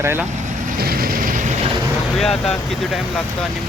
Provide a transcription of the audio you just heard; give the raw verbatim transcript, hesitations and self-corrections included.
करायला. बघूया आता किती टाईम लागतो आणि.